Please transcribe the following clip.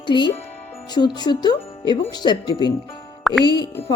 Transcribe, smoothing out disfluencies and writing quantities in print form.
Clip, ছুঁচ সুতো এবং safety pin. এই।